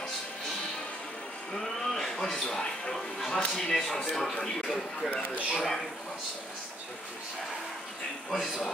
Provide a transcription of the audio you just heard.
本日は魂ネーションズ東京に心よりお待ちしております。本日は。